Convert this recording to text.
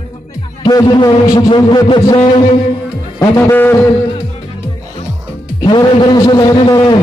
কেউ যদি অংশগ্রহণ করতে চায় আমাদের খেলার এখানে এসে লাইনে দাঁড়াও।